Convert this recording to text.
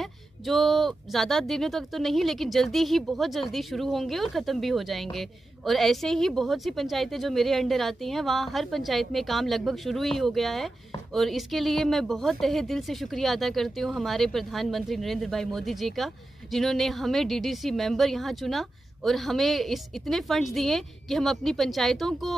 जो ज़्यादा दिनों तक तो नहीं, लेकिन जल्दी ही, बहुत जल्दी शुरू होंगे और ख़त्म भी हो जाएंगे। और ऐसे ही बहुत सी पंचायतें जो मेरे अंडर आती हैं, वहाँ हर पंचायत में काम लगभग शुरू ही हो गया है। और इसके लिए मैं बहुत तहे दिल से शुक्रिया अदा करती हूँ हमारे प्रधानमंत्री नरेंद्र भाई मोदी जी का, जिन्होंने हमें डीडीसी मेंबर यहाँ चुना और हमें इस इतने फंड्स दिए कि हम अपनी पंचायतों को।